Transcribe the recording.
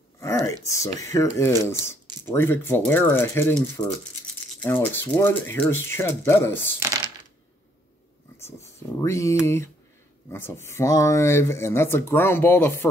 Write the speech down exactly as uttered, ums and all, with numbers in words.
All right, so here is Breyvic Valera hitting for Alex Wood. Here's Chad Bettis. That's a three. That's a five. And that's a ground ball to first.